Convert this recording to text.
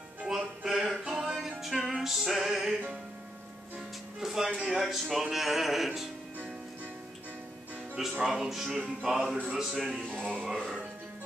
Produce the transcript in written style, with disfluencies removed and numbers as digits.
What they're going to say to find the exponent. This problem shouldn't bother us anymore.